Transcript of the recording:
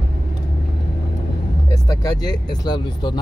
Esta calle es la Luis Donaldo.